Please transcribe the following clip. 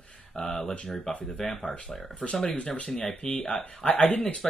Legendary Buffy the Vampire Slayer. For somebody who's never seen the IP, I didn't expect